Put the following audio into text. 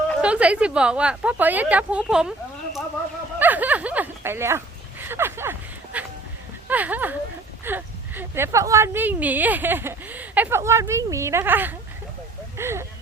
สงสัยสิบอกว่าพ่อปออย่าจับหูผม ไปแล้ว เดี๋ยวป้าอ้วนวิ่งหนี ให้ป้าอ้วนวิ่งหนีนะคะ